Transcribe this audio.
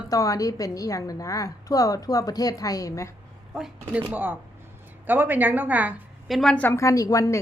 ต.นี่เป็นอีหยังนั่นนะทั่วประเทศไทยเห็นไหมโอ้ยนึกบ่ออก ก็ว่าเป็นหยังเนาะค่ะ เป็นวันสำคัญอีกวันหนึ่ง